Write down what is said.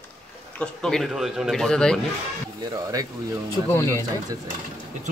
कस्तो मिठो रहेछ भने बटुक भन्ने। लिएर हरेक उयो चुकाउने होइन? चाहिन्छ।